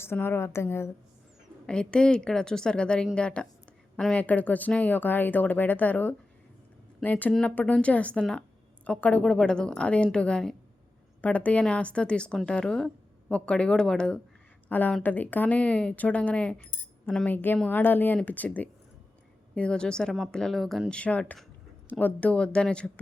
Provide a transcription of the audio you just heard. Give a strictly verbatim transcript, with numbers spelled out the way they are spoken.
చేస్తున్నారో అర్థం కాదు. అయితే ఇక్కడ చూస్తారు కదా రింగ్ ఆట. మనం ఎక్కడికి వచ్చినా ఈ ఒక ఇది ఒకటి పెడతారు. నేను చిన్నప్పటి నుంచి వేస్తున్నా, ఒక్కడు కూడా పడదు. అదేంటో కానీ పడతాయి అని ఆశతో తీసుకుంటారు, ఒక్కడి కూడా పడదు. అలా ఉంటుంది. కానీ చూడంగానే మనం ఈ గేమ్ ఆడాలి అనిపించిద్ది. ఇదిగో చూసారా మా పిల్లలు గన్ షాట్ వద్దు వద్దని చెప్పి.